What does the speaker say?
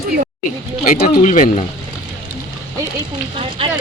এটা তুলবেন না।